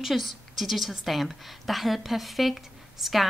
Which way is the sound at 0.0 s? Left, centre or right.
Centre.